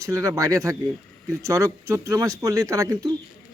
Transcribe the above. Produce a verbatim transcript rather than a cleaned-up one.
ছেলেরা বাইরে থাকে, কিন্তু চড়ক চৈত্র মাস পড়লেই তারা কিন্তু।